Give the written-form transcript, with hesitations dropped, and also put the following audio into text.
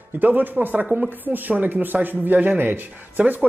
Então eu vou te mostrar como que funciona aqui no site do Viajanet. Você vai escolher